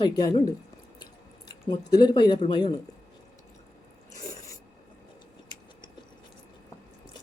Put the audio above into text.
കഴിക്കാനുണ്ട്. മൊത്തത്തിലൊരു പൈനാപ്പിൾ മയമാണ്.